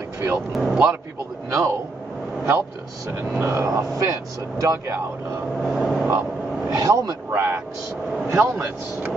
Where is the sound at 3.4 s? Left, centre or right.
Right.